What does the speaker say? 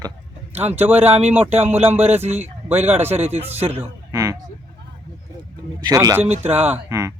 आमच्या बरं आम्ही मोठ्या मुलांबरोबरच ही बैलगाडा शर्यतीत शिरलो. शिरला. आमचे मित्र हा.